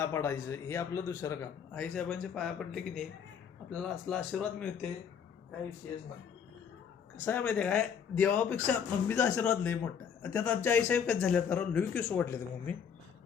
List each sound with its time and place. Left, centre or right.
0.0 s a man's voice: centre
7.3 s a man's voice: centre